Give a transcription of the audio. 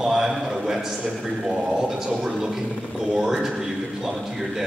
Climb on a wet, slippery wall that's overlooking a gorge where you could plummet to your death.